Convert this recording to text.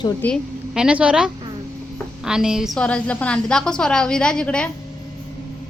छोटी आहे ना स्वरा? आणि स्वराजला पण आणते. दाखव स्वरा, विराज इकडे.